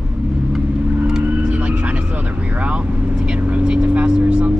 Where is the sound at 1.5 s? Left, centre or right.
Right.